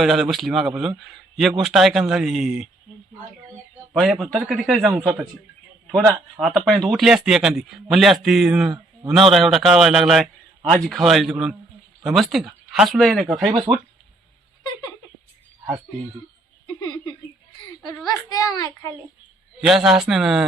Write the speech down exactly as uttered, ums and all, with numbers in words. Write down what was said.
झालं बसली मागापासून. एक गोष्ट ऐकायला झाली ही पहिल्यापासून तरी कधी कधी जाऊन स्वतःची थोडा आतापर्यंत उठली असती एखादी, म्हणली असती नवरा एवढा काळवायला लागलाय, आजी खवायला तिकडून, पण बसते का? हसू येईल का? खाली बस, उठ. हसते ती. बसते माय खाली. या असं हसण्यानं.